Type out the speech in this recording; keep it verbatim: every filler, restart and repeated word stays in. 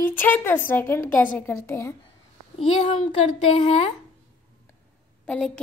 पीछे दस सेकंड कैसे करते हैं, ये हम करते हैं पहले।